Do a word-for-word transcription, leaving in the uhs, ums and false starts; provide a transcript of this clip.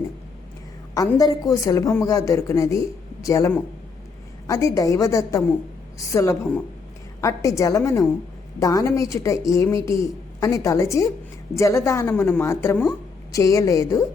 అందరికీ సులభముగా దొరికినది జలము. అది దైవదత్తము, సులభము. అట్టి జలమును దానమిచ్చుట ఏమిటి అని తలచి జలదానమును మాత్రము చేయలేదు.